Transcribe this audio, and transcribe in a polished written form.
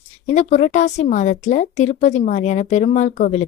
இந்த புரட்டாசி மாதத்தில் திருப்பதி மாதிரியான பெருமாள் கோவிலுக்கு.